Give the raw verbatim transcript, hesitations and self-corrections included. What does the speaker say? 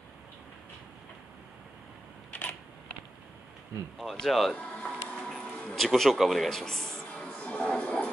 うん。あ、じゃあ自己紹介お願いします。